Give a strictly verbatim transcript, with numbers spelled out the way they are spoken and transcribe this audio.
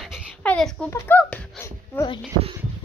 Right, let's go back up. Run.